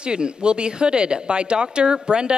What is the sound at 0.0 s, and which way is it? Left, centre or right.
Speech, right.